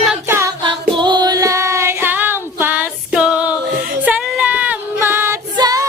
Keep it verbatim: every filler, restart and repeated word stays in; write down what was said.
Magkakakulay ang Pasko. Salamat sa